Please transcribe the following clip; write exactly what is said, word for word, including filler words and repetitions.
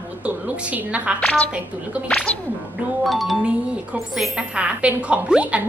หมูตุ๋นลูกชิ้นนะคะ ข้าวไก่ตุ๋นแล้วก็มีแคบหมูด้วยนี่ครบเซตนะคะ เป็นของพี่อ